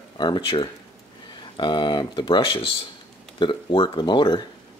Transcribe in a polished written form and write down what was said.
Armature, the brushes that work the motor.